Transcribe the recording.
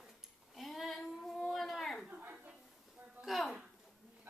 And one arm. Go.